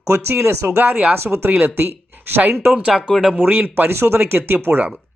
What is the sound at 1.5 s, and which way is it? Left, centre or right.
Speech, right.